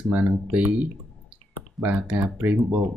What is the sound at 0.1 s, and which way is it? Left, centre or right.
Speech, right.